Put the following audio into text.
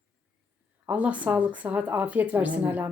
Allah sağlık, sıhhat, afiyet versin Ali.